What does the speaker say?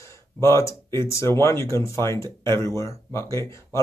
But it's one you can find everywhere, okay?